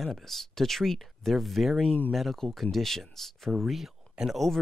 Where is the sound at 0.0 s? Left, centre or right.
Centre.